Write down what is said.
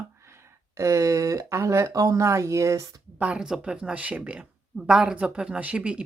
Ale ona jest bardzo pewna siebie. Bardzo pewna siebie i